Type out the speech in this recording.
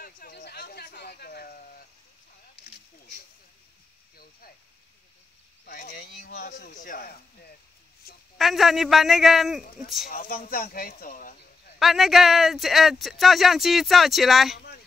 就是凹下去的地方。百年樱花树下。班长，你把那个好，方丈可以走了。把那个照相机照起来。